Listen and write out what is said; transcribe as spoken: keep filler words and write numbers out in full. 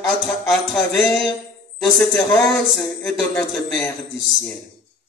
À, tra- à travers de cette rose et de notre Mère du ciel.